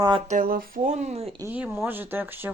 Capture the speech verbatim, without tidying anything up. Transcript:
Телефон і можете, якщо.